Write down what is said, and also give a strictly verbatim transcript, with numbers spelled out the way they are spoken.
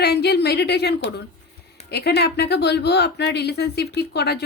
Angel, meditation করুন। এখানে আপনাকে বলবো আপনার রিলেশনশিপ ঠিক করার।